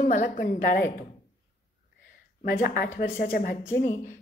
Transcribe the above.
मला कंटाळा येतो. माझ्या 8 वर्षाच्या भाचीने.